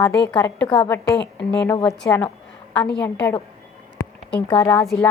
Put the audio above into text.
అదే కరెక్ట్ కాబట్టే నేను వచ్చాను అని అంటాడు. ఇంకా రాజ్ ఇలా.